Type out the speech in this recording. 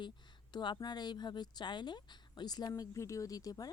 তো আপনারা এইভাবে চাইলে ইসলামিক ভিডিও দিতে পারেন।